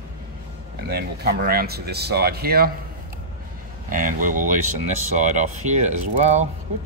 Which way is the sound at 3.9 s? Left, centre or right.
Right.